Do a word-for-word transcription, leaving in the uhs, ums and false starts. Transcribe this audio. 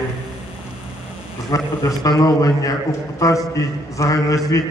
З нагоди встановлення у Полтавській загальноосвітній.